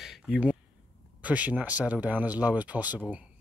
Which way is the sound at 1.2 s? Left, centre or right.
Right.